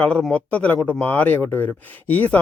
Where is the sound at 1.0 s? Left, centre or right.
Left.